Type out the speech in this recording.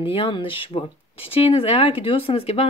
Yanlış bu. Çiçeğiniz eğer ki diyorsanız ki ben